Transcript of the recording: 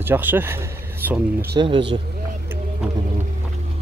Жакшы, сонун нерсе өзү.